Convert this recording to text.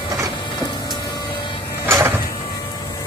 (no speech)